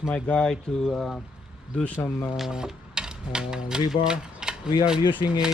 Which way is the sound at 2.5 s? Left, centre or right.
Centre.